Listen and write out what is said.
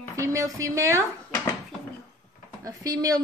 Female, female? Yeah, female. A female.